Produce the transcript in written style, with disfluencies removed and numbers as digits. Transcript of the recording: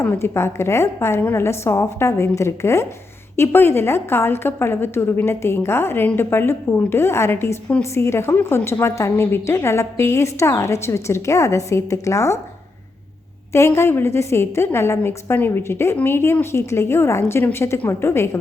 அமுத்தி பார்க்குறேன். பாருங்கள், நல்லா சாஃப்டாக வெந்திருக்கு. இப்போ இதில் 1/4 கப் அளவு துருவின தேங்காய், 2 பல்லு பூண்டு, 1/2 டீஸ்பூன் சீரகம், கொஞ்சமாக தண்ணி விட்டு நல்லா பேஸ்ட்டாக அரைச்சி வச்சுருக்கேன், அதை சேர்த்துக்கலாம். தேங்காய் விழுது சேர்த்து நல்லா மிக்ஸ் பண்ணி விட்டுட்டு மீடியம் ஹீட்லேயே ஒரு 5 நிமிஷத்துக்கு மட்டும் வேக.